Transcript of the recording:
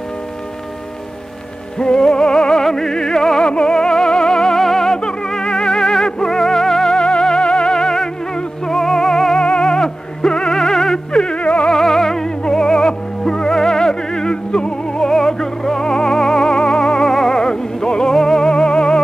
A mia madre penso e piango per il suo gran dolore.